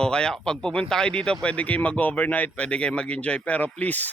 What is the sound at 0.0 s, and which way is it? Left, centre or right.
Speech, centre.